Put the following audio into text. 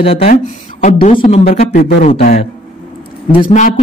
जाता है और 200 नंबर का पेपर होता है, जिसमें आपको।